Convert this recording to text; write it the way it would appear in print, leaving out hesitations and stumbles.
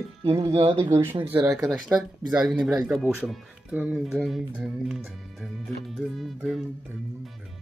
Yeni videolarda görüşmek üzere arkadaşlar. Biz Alvin'le biraz daha boğuşalım. Dın dın dın dın dın dın dın dın dın.